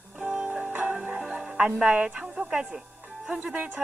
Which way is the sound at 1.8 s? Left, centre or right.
Centre.